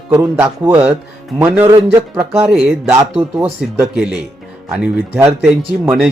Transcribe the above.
करून दाखवत मनोरंजक प्रकारे दातृत्व सिद्ध केले आणि विद्यार्थ्यांची मने.